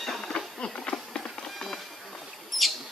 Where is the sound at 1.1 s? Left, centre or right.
Centre.